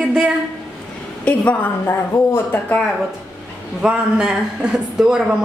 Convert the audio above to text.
Биде. И ванная. Вот такая вот ванная. Здорово.